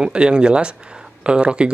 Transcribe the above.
Yang jelas Rocky.